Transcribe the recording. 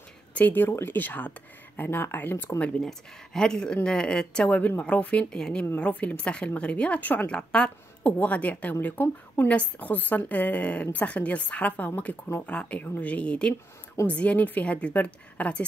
تيديروا الإجهاض. أنا علمتكم البنات هاد التوابل معروفين، يعني معروفين المساخن المغربية، غتمشوا عند العطار وهو غادي يعطيهم لكم. والناس خصوصا المساخن ديال الصحراء فهما كيكونوا رائعون وجيدين ومزيانين في هذا البرد، راه.